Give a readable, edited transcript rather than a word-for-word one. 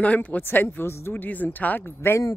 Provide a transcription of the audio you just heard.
9% wirst du diesen Tag, wenn